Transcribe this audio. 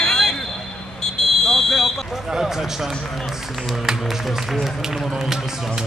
Der Halbzeitstand 1:0 durch das Tor von der Nummer 9, Cristiano.